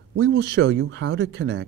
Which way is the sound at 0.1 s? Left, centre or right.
Right.